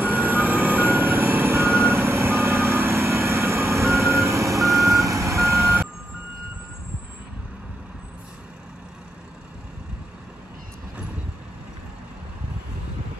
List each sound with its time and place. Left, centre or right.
0.0 s vehicle: right